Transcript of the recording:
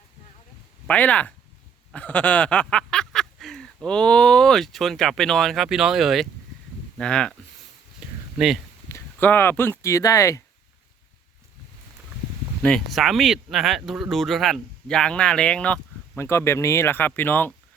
ไปล่ะ โอ้ยชวนกลับไปนอนครับพี่น้องเอ๋ย นะฮะ นี่ ก็เพิ่งกรีดได้ นี่สามมีดนะฮะดูทุกท่านยางหน้าแรงเนาะมันก็แบบนี้แหละครับพี่น้อง